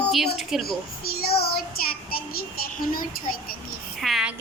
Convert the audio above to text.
Gift খেলবো। ছিল চারটা গিফট, এখনো ছয়টা গিফট। হ্যাঁ।